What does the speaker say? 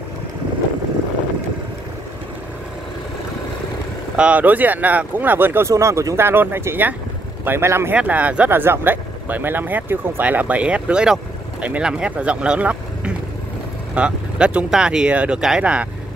Đối diện cũng là vườn cao su non của chúng ta luôn anh chị nhé. 75 h là rất là rộng đấy, 75 h chứ không phải là 7 h rưỡi đâu. 75 h là rộng lớn lắm. Đó, đất chúng ta thì được cái là